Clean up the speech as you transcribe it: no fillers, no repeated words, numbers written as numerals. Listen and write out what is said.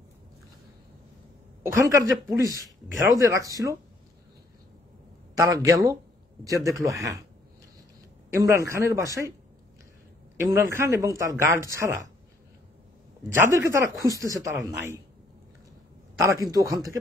ওখানকার যে পুলিশ ঘেরাও দিয়ে রাখছিল তারা গেল, যে দেখলো হ্যাঁ, ইমরান খানের বাসায় ইমরান খান এবং তার গার্ড ছাড়া যাদেরকে তারা খুঁজতেছে তারা নাই। তারা কিন্তু ওখান থেকে।